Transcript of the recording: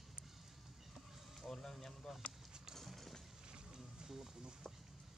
អូនឡើងញ៉ាំបង។ ជួបនោះ។